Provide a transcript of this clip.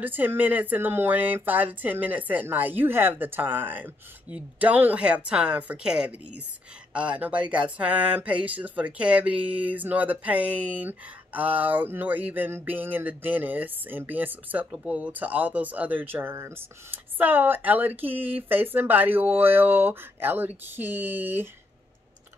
To 10 minutes in the morning, 5 to 10 minutes at night. You have the time. You don't have time for cavities. Nobody got time, patience for the cavities, nor the pain, nor even being in the dentist and being susceptible to all those other germs. So, Aloe the Key Face and Body Oil, Aloe the Key.